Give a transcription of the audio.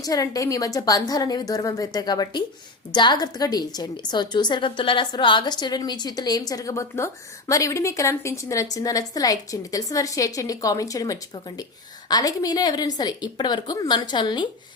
అంటే మీ మధ్య బంధాలు అనేవి దూరం అవుతాయి కాబట్టి జాగ్రత్తగా డీల్ చేయండి. సో చూసారు కదా తులారాశి వారు, ఆగస్టు 20 మీ జీవితంలో ఏం జరగబోతుందో. మరి ఇవి మీకు ఎలా అనిపించింది, నచ్చిందా? నచ్చితే లైక్ చేయండి, తెలిసిన వారు షేర్ చేయండి, కామెంట్ చేయండి, మర్చిపోకండి. అలాగే మీలో ఎవరైనా సరే ఇప్పటి వరకు మన ఛానల్ని